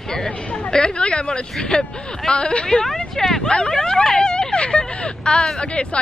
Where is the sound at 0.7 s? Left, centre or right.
Left.